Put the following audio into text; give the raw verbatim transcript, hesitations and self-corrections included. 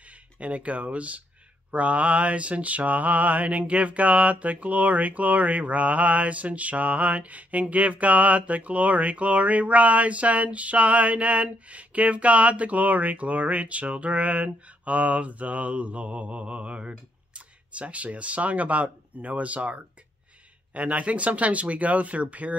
And it goes, rise and shine and give God the glory, glory, rise and shine and give God the glory, glory, rise and shine and give God the glory, glory, children of the Lord. It's actually a song about Noah's Ark. And I think sometimes we go through periods